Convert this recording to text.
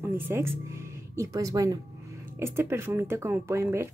unisex. Y pues bueno, este perfumito, como pueden ver,